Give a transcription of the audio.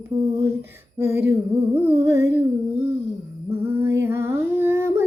പോൽ വരൂ വരൂ മായാ.